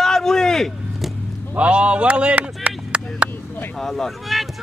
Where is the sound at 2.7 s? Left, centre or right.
Right.